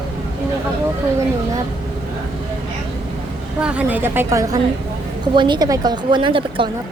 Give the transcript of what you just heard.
นี่เขาก็คุยกันอยู่นะครับ ว่าคันไหนจะไปก่อนคันขบวนนี้จะไปก่อนขบวนนั้นจะไปก่อนครับ